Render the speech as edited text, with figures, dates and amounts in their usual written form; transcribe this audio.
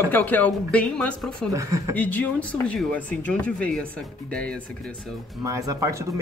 Porque é algo bem mais profundo. E de onde surgiu, assim, de onde veio essa ideia, essa criação? Mas a parte do